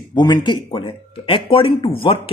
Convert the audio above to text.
Women के equal है। तो according to work.